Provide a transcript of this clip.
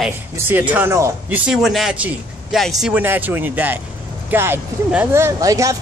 You see a tunnel. You see Wenatchee. Yeah, you see Wenatchee when you die. God, can you imagine that? Like, have